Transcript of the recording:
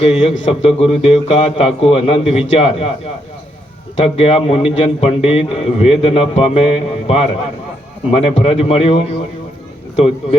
એક શબ્દ ગુરુદેવ કા તાકુ અનંત વિચાર, થક ગયા મુનિજન પંડિત વેદ ન પામે પાર. મને ફરજ મળ્યું તો.